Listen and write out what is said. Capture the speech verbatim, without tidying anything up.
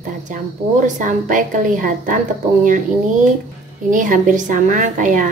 Kita campur sampai kelihatan tepungnya ini ini hampir sama kayak.